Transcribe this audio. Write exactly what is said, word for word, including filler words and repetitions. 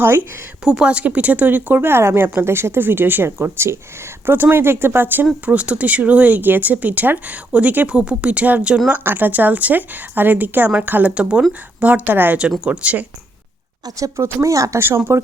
হয়। ফুপু আজকে পিঠা তৈরি করবে আর আমি আপনাদের সাথে ভিডিও শেয়ার করছি। প্রথমেই দেখতে পাচ্ছেন প্রস্তুতি শুরু হয়ে গিয়েছে পিঠার। ওদিকে ফুপু পিঠার জন্য আটা চালছে আর এদিকে আমার খালাতো বোন ভর্তার আয়োজন করছে। আচ্ছা, প্রথমেই আটা সম্পর্কে।